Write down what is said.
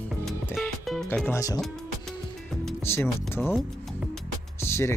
네, 깔끔하죠? 시모토.